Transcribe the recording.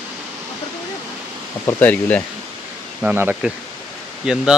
അപ്പുറത്തായിരിക്കും അല്ലേ? എന്നാ നടക്ക്. എന്താ.